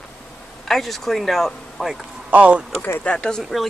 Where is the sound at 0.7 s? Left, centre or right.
Centre.